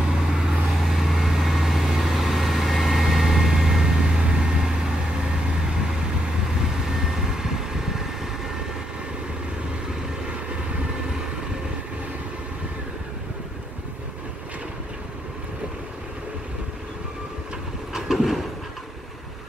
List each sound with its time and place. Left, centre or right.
0.1 s vehicle: centre
17.9 s train: centre